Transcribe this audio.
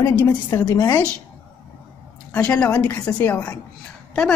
دي ما تستخدمهاش عشان لو عندك حساسية أو حاجة. طبعا.